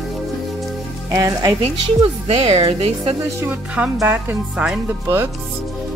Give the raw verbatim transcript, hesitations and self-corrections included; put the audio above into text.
And I think she was there. They said that she would come back and sign the books.